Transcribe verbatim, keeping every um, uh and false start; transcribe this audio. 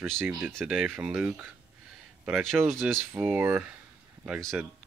Received it today from Luke, but I chose this for, like I said,